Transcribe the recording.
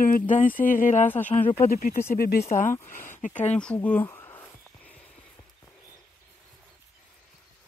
Dents serrées là, ça change pas depuis que c'est bébé ça. Hein. Les câlins fougueux.